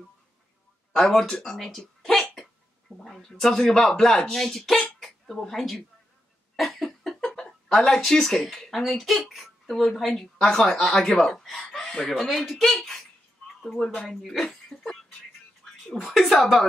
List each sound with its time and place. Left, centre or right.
0.9 s speech: centre
1.6 s a sound: centre
3.0 s speech: centre
6.5 s cough: centre
7.0 s speech: centre
12.3 s speech: centre
15.9 s speech: centre